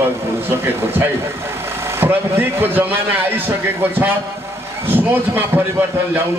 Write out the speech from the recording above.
हुन सकेको छैन। प्रविधिको जमाना आइसकेको छ, सोचमा परिवर्तन ल्याउनु।